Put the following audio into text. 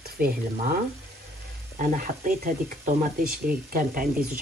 فيه الماء. أنا حطيت هذيك الطوماطيش اللي كانت عندي زوج.